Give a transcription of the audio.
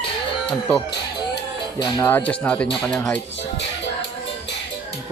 Anto. Yan, na-adjust natin yung kanyang height.